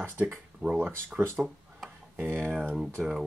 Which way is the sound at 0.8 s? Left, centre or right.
Right.